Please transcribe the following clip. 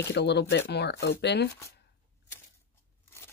Make it a little bit more open.